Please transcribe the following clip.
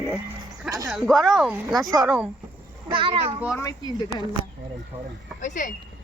গরম না সরম? গরমে কি দেখান না। হইছে।